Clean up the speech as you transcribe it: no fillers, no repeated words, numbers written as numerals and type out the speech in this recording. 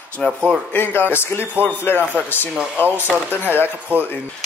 Som jeg har prøvet en gang. Jeg skal lige prøve den flere gange, før jeg kan sige noget. Og så er det den her, jeg ikke har prøvet endnu.